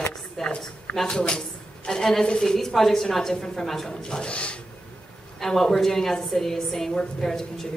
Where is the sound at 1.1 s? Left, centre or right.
Left.